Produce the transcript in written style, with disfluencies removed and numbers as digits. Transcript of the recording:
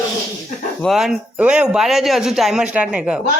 1. ઓય, ઉભા રહેજો, હજુ ટાઈમર સ્ટાર્ટ નહીં કરો.